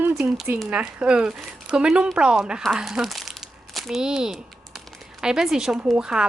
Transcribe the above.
มจริงๆนะ คือไม่นุ่มปลอมนะคะ นี่ อันนี้เป็นสีชมพูค่ะ